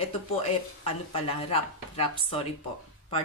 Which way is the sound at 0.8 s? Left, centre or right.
Centre.